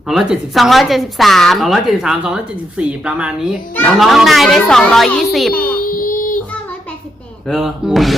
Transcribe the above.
273 273 273 274 ประมาณนี้ น้องนายได้220 988 เอองูเย